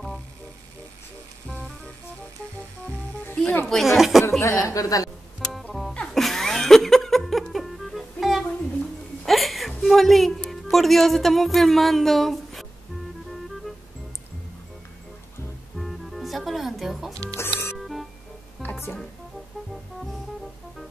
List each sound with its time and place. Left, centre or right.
3.3 s speech: left
3.6 s speech: centre
4.4 s a woman's voice: left
5.4 s music: centre
9.2 s a sound: centre
9.8 s speech: centre
15.8 s music: centre
17.1 s music: right
17.4 s music: left
17.7 s music: centre
18.6 s music: left